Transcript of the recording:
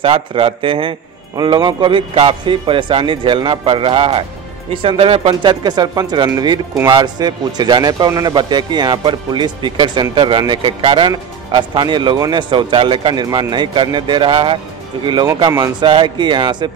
साथ रहते हैं, उन लोगों को भी काफ़ी परेशानी झेलना पड़ रहा है। इस संदर्भ में पंचायत के सरपंच रणवीर कुमार से पूछे जाने पर उन्होंने बताया कि यहाँ पर police picket centre रहने के कारण स्थानीय लोगों ने शौचालय का निर्माण नहीं करने दे रहा है, क्योंकि लोगों का मंशा है कि यहाँ से।